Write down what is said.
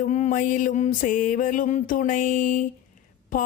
மயிலும் சேவலும் துணை.